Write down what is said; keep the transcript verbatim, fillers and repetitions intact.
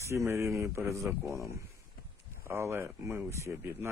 Всі ми рівні перед законом. Але ми усі об'єднані.